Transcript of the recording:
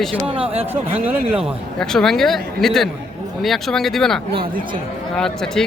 100 ভাঙলে নিলাম হয়। 100 ভাঙ্গে নিতেন, উনি 100 ভাঙ্গে দিবে না? না, দিচ্ছে না। আচ্ছা ঠিক।